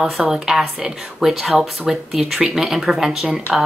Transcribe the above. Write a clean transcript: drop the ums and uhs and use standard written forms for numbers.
Salicylic acid, which helps with the treatment and prevention